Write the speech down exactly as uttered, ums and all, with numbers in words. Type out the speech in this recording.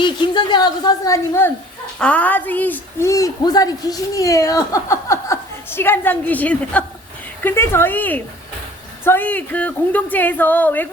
이 김 선생하고 서승아님은 아주 이, 이 고사리 귀신이에요. 시간장 귀신. 근데 저희 저희 그 공동체에서 외국.